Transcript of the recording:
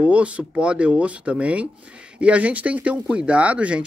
Osso, pó de osso também. E a gente tem que ter um cuidado, gente.